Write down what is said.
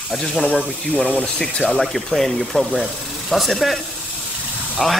I just want to work with you and I want to stick to, I like your plan and your program. So I said, bet. I'll